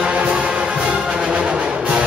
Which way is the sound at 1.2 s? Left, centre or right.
Right.